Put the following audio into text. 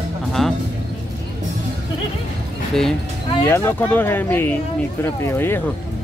Ajá. Sí. Y él no conoce a mi propio hijo.